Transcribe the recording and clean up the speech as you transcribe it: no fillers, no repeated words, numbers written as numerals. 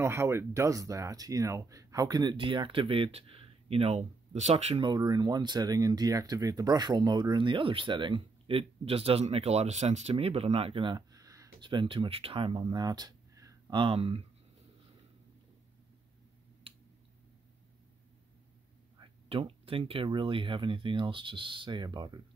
How it does that, you know, how can it deactivate, you know, the suction motor in one setting and deactivate the brushroll motor in the other setting? It just doesn't make a lot of sense to me, but I'm not going to spend too much time on that. I don't think I really have anything else to say about it.